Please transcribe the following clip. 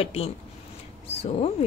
13. So